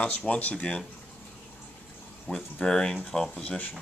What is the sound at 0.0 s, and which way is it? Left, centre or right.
Speech, left.